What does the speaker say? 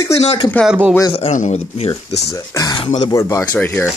Basically not compatible with, I don't know where the, here, this is it, motherboard box right here.